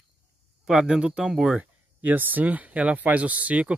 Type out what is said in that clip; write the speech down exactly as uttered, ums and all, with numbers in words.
para dentro do tambor. E assim ela faz o ciclo.